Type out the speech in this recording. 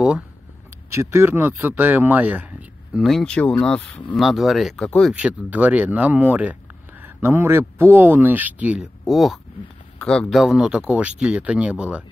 14 мая. Нынче у нас на дворе. Какой вообще-то дворе? На море. На море полный штиль. Ох, как давно такого штиля-то не было.